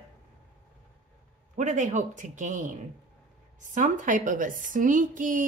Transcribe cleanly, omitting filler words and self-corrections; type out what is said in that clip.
What do they hope to gain? Some type of a sneaky